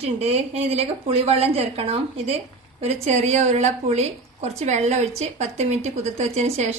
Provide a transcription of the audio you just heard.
ഉണ്ട്. ഇനി ഇതിലേക്ക് പുളിവെള്ളം ചേർക്കണം. ഇത് ഒരു ചെറിയ ഉരുള പുളി കുറച്ച് വെള്ളം ഒഴിച്ച് 10 മിനിറ്റ് കുതിർത്ത് വെച്ചതിന് ശേഷം.